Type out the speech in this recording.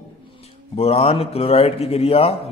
Boron chloride की क्रिया।